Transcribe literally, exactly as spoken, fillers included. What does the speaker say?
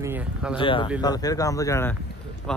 नहीं है। अल्हम्दुलिल्लाह। कल फिर काम तो जाना है।